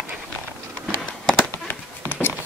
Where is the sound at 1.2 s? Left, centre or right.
Centre.